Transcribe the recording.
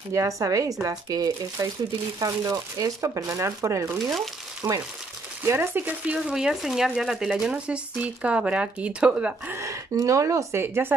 Ya sabéis, las que estáis utilizando esto, perdonad por el ruido. Bueno, y ahora sí que sí os voy a enseñar ya la tela. Yo no sé si cabrá aquí toda, no lo sé. Ya sabéis.